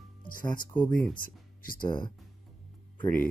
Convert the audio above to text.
So that's cool beans. Just a pretty